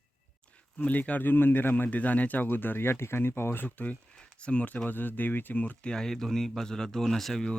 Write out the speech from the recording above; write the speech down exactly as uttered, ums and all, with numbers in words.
मल्लिकार्जुन मंदिरामध्ये जाण्याच्या अगोदर या ठिकाणी पाहू शकतोय, समोरच्या बाजूला देवीची मूर्ती आहे. दोन्ही बाजूला दोन अशा व्यवस्थित.